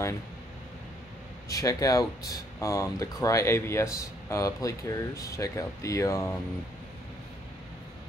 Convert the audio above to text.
Check out the Crye ABS plate carriers. Check out the